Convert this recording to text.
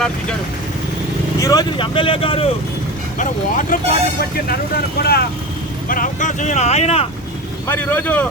చూశారు. ఈరోజు ఎమ్మెల్యే గారు మన వాటర్ బాటిల్ పట్టి నడవడానికి కూడా మరి అవకాశం ఆయన మరి ఈరోజు.